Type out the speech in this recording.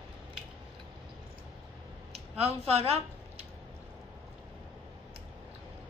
Ang sarap.